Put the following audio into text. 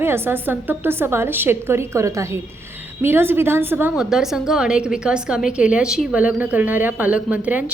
असा संतप्त सवाल शेतकरी करत आहेत. मिरज विधानसभा मतदारसंघ अनेक विकास कामे केल्याची वल्गना करणाऱ्या पालकमंत्र्यांच्या.